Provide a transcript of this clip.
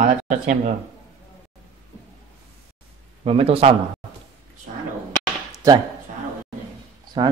Ra cho xem rồi. Vừa mới tô xong rồi. Xóa đồ. Đây. Xóa đồ. Xóa.